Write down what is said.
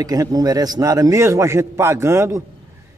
Que a gente não merece nada, mesmo a gente pagando.